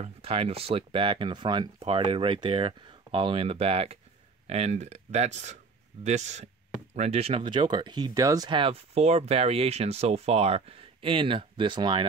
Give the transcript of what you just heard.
Kind of slicked back in the front, parted right there, all the way in the back. And that's this rendition of the Joker. He does have 4 variations so far in this lineup.